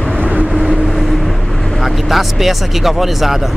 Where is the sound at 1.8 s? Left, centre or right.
Centre.